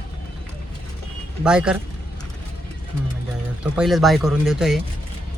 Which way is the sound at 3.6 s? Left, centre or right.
Centre.